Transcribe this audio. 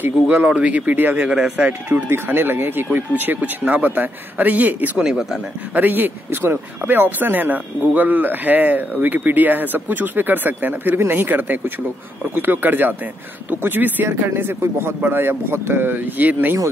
कि गूगल और विकिपीडिया भी अगर ऐसा एटीट्यूड दिखाने लगे कि कोई पूछे कुछ ना बताए, अरे ये इसको नहीं बताना है, अरे ये इसको नहीं, अबे ऑप्शन है ना, गूगल है, विकिपीडिया है, सब कुछ उस पर कर सकते हैं ना, फिर भी नहीं करते हैं कुछ लोग, और कुछ लोग कर जाते हैं। तो कुछ भी शेयर करने से कोई बहुत बड़ा या बहुत ये नहीं हो।